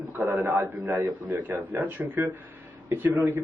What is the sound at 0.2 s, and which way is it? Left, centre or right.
Speech, right.